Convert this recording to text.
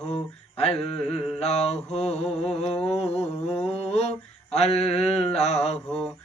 আল্লাহ আল্লাহ।